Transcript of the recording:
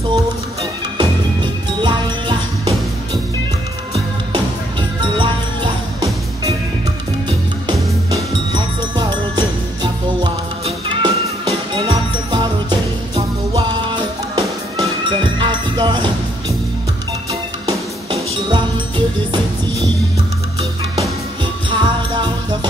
Soul. Delilah, Delilah, asked for a drink of water, and asked for a drink of water. Then after she ran to the city, called down the